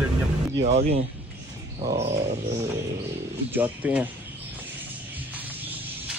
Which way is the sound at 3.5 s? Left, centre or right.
Centre.